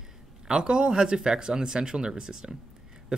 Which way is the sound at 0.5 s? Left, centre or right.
Right.